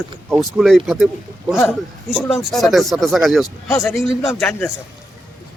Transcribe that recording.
ও school এই ফাতে কোন হ্যাঁ, স্কুল? স্কুল আমি স্যার সাথে সাথে কাছে স্কুল। হ্যাঁ sir, English medium জানি না স্যার।